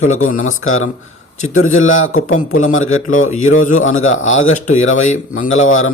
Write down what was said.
ప్రేక్షకులకు నమస్కారం. చిత్తూరు జిల్లా కుప్పం పూల మార్కెట్లో ఈరోజు అనగా ఆగస్టు 20 మంగళవారం.